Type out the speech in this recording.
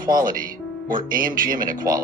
Inequality, or AMGM inequality.